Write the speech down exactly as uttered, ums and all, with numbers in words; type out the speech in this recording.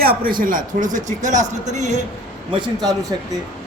ऑपरेशनला थोडंसं चिखल असलं तरी हे मशीन चालू शकते.